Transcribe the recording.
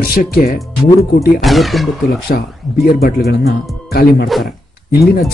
ವರ್ಷಕ್ಕೆ 3 ಕೋಟಿ 69 ಲಕ್ಷ ಬಿಯರ್ ಬಾಟ್ಲ್ಗಳನ್ನ ಖಾಲಿ ಮಾಡ್ತಾರೆ. ಇಲ್ಲಿನ.